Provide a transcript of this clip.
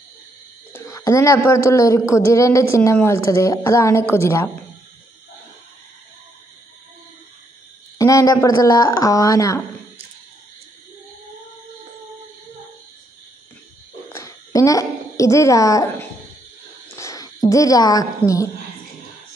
അതിന്റെ അപ്പുറത്തുള്ള ഒരു കുതിരേന്റെ ചിഹ്നം പോലത്തത്, അതാണ് കുതിര. പിന്നെ അതിന്റെ അപ്പുറത്തുള്ള ആന. പിന്നെ ഇത് രാജ്ഞി.